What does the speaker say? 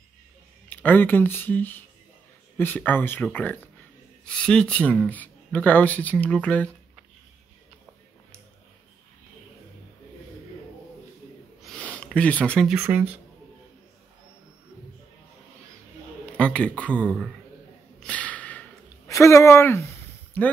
As you can see, you see how it look like. Settings. Look at how settings look like. Do you see something different? Okay, cool. First of all,